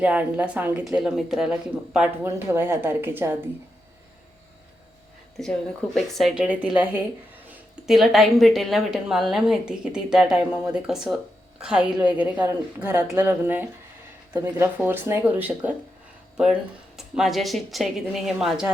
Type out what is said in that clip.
आणला, सांगितलेलं मित्राला की पाठवून ठेवा ह्या तारखेच्या आधी. त्याच्यामुळे मी खूप एक्सायटेड आहे. तिला टाईम भेटेल ना भेटेल मला नाही माहिती की ती त्या टायमामध्ये कसं खाईल वगैरे, कारण घरातलं लग्न आहे, तर मी तिला फोर्स नाही करू शकत. पण माझी अशी इच्छा आहे की तिने हे माझ्या.